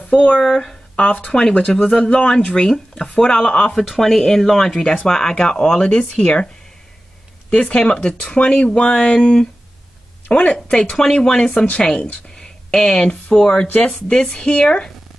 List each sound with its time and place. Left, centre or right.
0.4 s speech: centre
0.9 s speech: left
3.7 s speech: centre